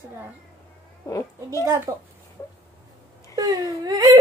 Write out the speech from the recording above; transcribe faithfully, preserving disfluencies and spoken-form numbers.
違う。ありがとう。